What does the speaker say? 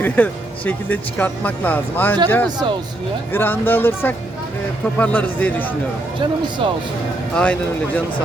Şekilde çıkartmak lazım. Anca Canımız sağ olsun ya. Grande alırsak toparlarız diye düşünüyorum. Canımız sağ olsun. Aynen öyle, canı sağ.